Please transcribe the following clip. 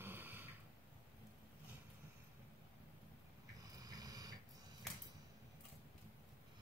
(no speech)